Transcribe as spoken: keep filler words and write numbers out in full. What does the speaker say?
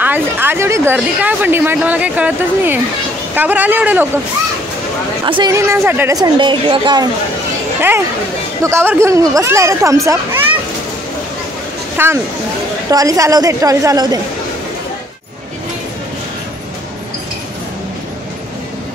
आज आज एवढी गर्दी काय पण डीमार्टला, मला काही कळतच नाही आहे. का बरं आले एवढे लोक? असंही नाही ना सॅटर्डे संडे किंवा काय. ए तू का बरं घेऊन बसलाय रे थम्सअप? थांब, ट्रॉली चालव दे, ट्रॉली चालव दे.